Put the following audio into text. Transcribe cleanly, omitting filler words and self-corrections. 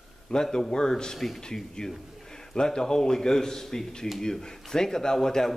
Let the Word speak to you. Let the Holy Ghost speak to you. Think about what that